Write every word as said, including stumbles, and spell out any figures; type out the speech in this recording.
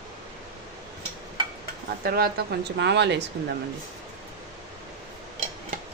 ఆ తర్వాత కొంచెం ఆవాలు వేసుకుందామండి.